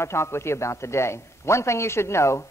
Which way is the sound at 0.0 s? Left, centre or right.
Left.